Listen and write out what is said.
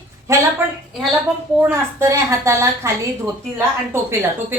ह्याला पण पूर्ण अस्तर आहे हाताला, खाली धोतीला आणि टोपीला. टोपीला.